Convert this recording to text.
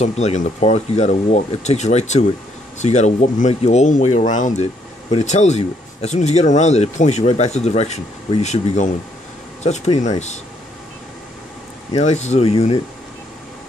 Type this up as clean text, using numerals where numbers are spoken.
Something like in the park, you got to walk. It takes you right to it. So you got to walk, make your own way around it. But it tells you, as soon as you get around it, it points you right back to the direction where you should be going. So that's pretty nice. Yeah, I like this little unit.